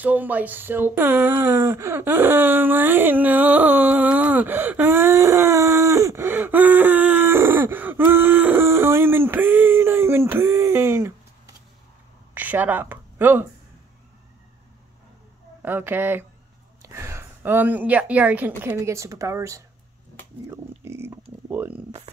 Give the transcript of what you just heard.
Myself. I know. I'm in pain. I'm in pain. Shut up. Oh. Okay. Yeah, can we get superpowers? You'll need one.